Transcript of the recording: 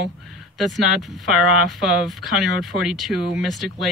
That's not far off of County Road 42, Mystic Lake.